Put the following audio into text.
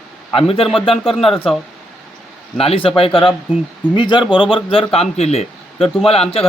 आम्ही तर मतदान करणारच आहोत. नाली सफाई करा. तुम्ही जर बरोबर जर काम केले तर तुम्हाला आमच्या.